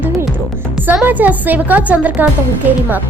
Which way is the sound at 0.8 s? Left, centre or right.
Right.